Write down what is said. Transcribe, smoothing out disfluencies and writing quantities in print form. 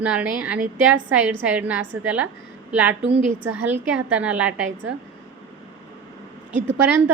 नाही आणि त्या साईडनं असं त्याला लाटून घ्यायचं, हलक्या हातानं लाटायचं. इथपर्यंत.